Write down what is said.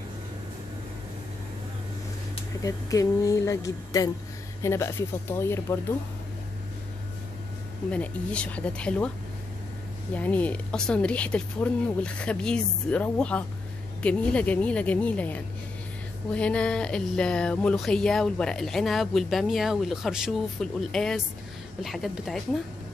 حاجات جميلة جدا. هنا بقى في فطاير برضو ومناقيش وحاجات حلوة، يعني أصلا ريحة الفرن والخبيز روعة، جميلة جميلة جميلة يعني. وهنا الملوخية والورق العنب والبامية والخرشوف والقلقاس والحاجات بتاعتنا.